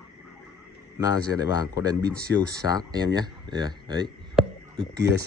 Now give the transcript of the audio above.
Laser đại bàng có đèn pin siêu sáng anh em nhé. Đấy, cực kỳ là.